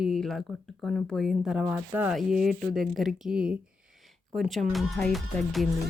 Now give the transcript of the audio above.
ఇలా కొట్టుకొని పోయిన తర్వాత ఏటు దగ్గరికి కొంచెం హైట్ తగ్గింది.